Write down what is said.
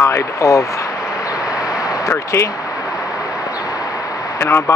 Side of Turkey, and I'm about